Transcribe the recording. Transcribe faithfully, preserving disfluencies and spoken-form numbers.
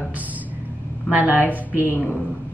My life being